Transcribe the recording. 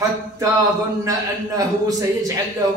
حتى ظن أنه سيجعل له.